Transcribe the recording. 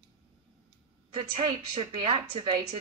The tape should be activated.